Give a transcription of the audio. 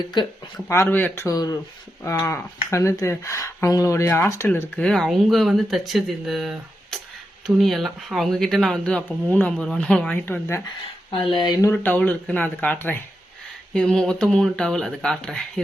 இருக்குது, பார்வையற்றோர் கண்ணு அவங்களுடைய ஹாஸ்டல் இருக்குது. அவங்க வந்து தைச்சது இந்த துணியெல்லாம். அவங்கக்கிட்ட நான் வந்து அப்போ 350 ரூபான்னு வாங்கிட்டு வந்தேன். அதில் இன்னொரு டவுல் இருக்குது, நான் அதை காட்டுறேன். இது மொத்தம் 3 டவுல், அது காட்டுறேன்.